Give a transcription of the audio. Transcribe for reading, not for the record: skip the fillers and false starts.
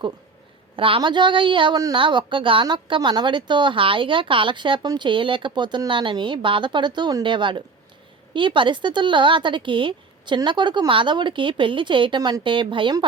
రామజోగయ్య ఉన్న ఒక్కగానొక్క మనవడితో హాయిగా కాలక్షేపం చేయలేకపోతున్నానని బాధపడుతూ ఉండేవాడు. ఈ పరిస్థితుల్లో అతడికి చిన్న కొడుకు మాధవుడికి పెళ్లి చేయటమంటే భయం.